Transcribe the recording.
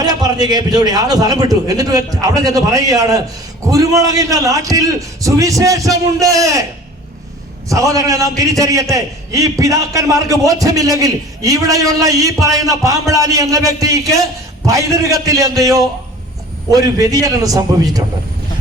പറഞ്ഞ് കേൾപ്പിച്ചോടെ ആള് സ്ഥലം വിട്ടു. എന്നിട്ട് അവിടെ ചെന്ന് പറയുകയാണ്, കുരുമുളകിന്റെ നാട്ടിൽ സുവിശേഷമുണ്ട്. സഹോദരങ്ങളെ, നാം തിരിച്ചറിയട്ടെ, ഈ പിതാക്കന്മാർക്ക് ബോധ്യമില്ലെങ്കിൽ ഇവിടെയുള്ള ഈ പറയുന്ന പാംപ്ലാനി എന്ന വ്യക്തിക്ക് പൈതൃകത്തിൽ എന്തെയോ ഒരു വ്യതിചലനം സംഭവിച്ചിട്ടുണ്ട്.